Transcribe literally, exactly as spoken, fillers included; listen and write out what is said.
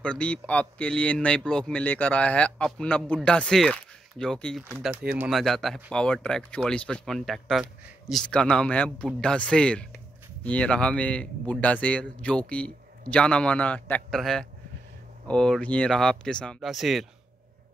प्रदीप आपके लिए नए ब्लॉग में लेकर आया है अपना बुढ़ा शेर, जो कि बुढ़ा शेर माना जाता है पावर ट्रैक चौवालीस पचपन ट्रैक्टर, जिसका नाम है बुढ़ा शेर। ये रहा मैं बुढ़ा शेर, जो कि जाना माना ट्रैक्टर है, और ये रहा आपके सामने शेर।